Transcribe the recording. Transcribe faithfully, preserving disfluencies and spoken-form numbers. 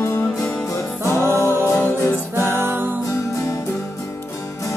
But fall is bound.